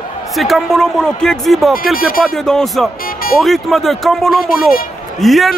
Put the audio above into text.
C'est Kambolombolo qui exhibe quelques pas de danse au rythme de Kambolombolo.